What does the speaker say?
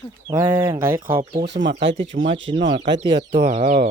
Ua, nqa ib qho pub xwb mas qaib twb tsis muaj dab tsi noj, qaib twb yuav tuag.